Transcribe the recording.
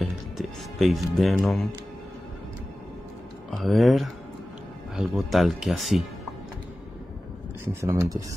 Space Venom. A ver, algo tal que así. Sinceramente.